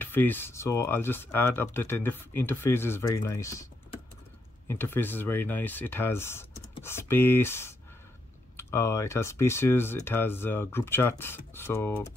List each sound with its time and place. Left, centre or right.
0.0 s speech: centre
4.6 s speech: centre